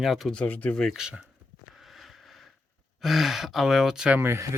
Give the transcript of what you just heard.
Тут завжди викша. Але оце ми.